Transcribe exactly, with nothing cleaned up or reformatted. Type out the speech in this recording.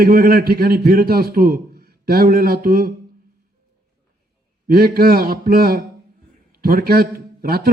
वेगवेगळ्या ठिकाणी फिरत असतो, त्यावेळेला तो एक आपलं थोडक्यात रात्र.